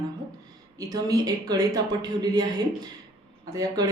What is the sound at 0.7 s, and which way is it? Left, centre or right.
A woman's voice, centre.